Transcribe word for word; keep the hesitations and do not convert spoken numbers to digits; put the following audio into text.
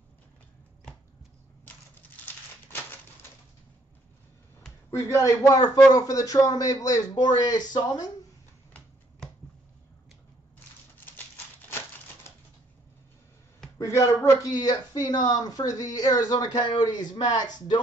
We've got a wire photo for the Toronto Maple Leafs, Borje Salming. We've got a rookie phenom for the Arizona Coyotes, Max Domi.